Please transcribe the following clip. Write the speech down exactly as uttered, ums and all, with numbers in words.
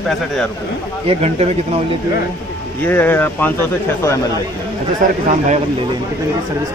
पैंसठ हज़ार रुपये। एक घंटे में कितना ऑयल लेती है? ये पाँच सौ से छह सौ एम एल लेती है। अच्छा सर, किसान भाई अगर ले लें, कितने की सर्विस?